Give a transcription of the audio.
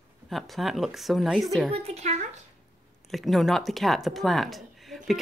That plant looks so nice there. Should we put the cat? Like, no, not the cat, the plant.